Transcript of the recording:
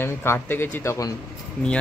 আমি কাটতে গেছি তখন নিয়ে।